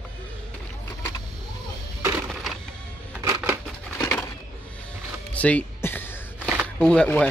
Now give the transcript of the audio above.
See, all that white.